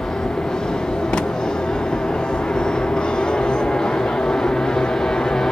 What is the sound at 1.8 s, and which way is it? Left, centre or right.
Vehicle, left.